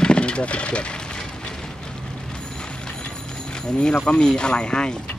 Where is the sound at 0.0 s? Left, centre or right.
Left.